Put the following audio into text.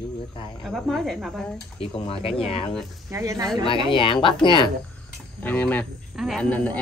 Rửa tay. Bắp mới vậy mà ba. Chị còn mời cả nhà ăn. Mời cả nhà ăn bắp nha. Ăn em. Anh.